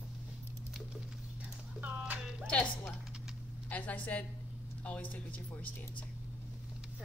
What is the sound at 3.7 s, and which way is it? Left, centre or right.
A child's voice, left.